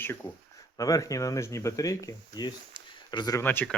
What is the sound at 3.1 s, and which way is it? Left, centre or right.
Speech, left.